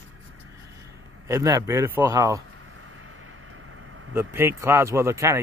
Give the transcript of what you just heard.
Isn't that beautiful how the pink clouds, well, they're kind of